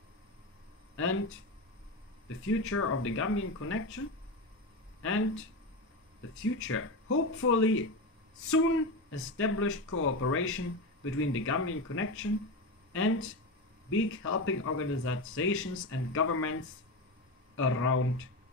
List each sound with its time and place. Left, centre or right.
0.9 s speech: left
2.2 s speech: left
5.0 s speech: left
6.4 s speech: left